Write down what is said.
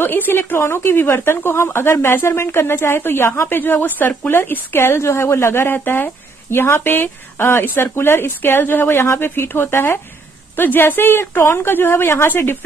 तो इस इलेक्ट्रॉनों के विवर्तन को हम अगर मेजरमेंट करना चाहें तो यहाँ पे जो है वो सर्कुलर स्केल जो है वो लगा रहता है। यहाँ पे सर्कुलर स्केल जो है वो यहाँ पे फिट होता है। तो जैसे ही इलेक्ट्रॉन का जो है वो यहाँ से